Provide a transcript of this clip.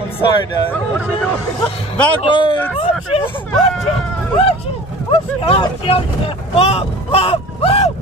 I'm sorry, Dad. What are we doing? Backwards! Oh, shit! Oh, shit! Oh, shit! Oh, shit! Oh, shit! Oh, oh, oh!